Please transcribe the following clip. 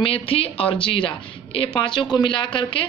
मेथी और जीरा, ये पांचों को मिला करके।